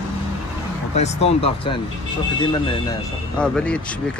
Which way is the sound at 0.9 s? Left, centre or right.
Left.